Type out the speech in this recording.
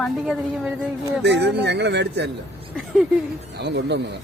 വണ്ടിക്കകത്തിരിക്കുമ്പോഴത്തേക്ക്. ഇതൊന്നും ഞങ്ങള് മേടിച്ചല്ല, അവൻ കൊണ്ടുവന്നതാ.